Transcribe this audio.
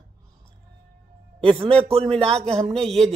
इसमें कुल मिला के हमने ये